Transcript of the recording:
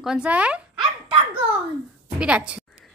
कौन सा है? हेप्टागन। फिर अच्छा।